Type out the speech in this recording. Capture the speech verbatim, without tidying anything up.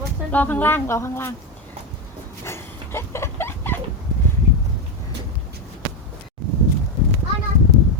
รอข้างล่าง รอข้างล่าง Oh no.